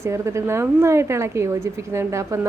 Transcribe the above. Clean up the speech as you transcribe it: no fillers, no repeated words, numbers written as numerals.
ചേർത്തിട്ട് നന്നായിട്ട് ഇളക്കി യോജിപ്പിക്കുന്നുണ്ട്. അപ്പം.